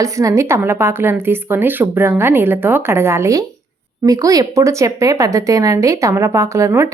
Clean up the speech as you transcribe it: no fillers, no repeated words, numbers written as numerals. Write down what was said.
కావాల్సినన్ని తమలపాకులను తీసుకొని శుభ్రంగా నీళ్ళతో కడగాలి. మీకు ఎప్పుడు చెప్పే పద్ధతేనండి, తమలపాకులను.